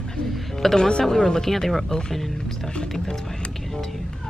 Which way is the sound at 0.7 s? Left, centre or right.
Centre.